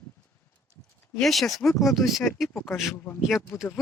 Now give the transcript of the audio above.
Я зараз викладуся і покажу вам, як буде.